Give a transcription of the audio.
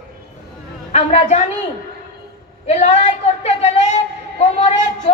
আমরা জানি এ লড়াই করতে গেলে কোমরে।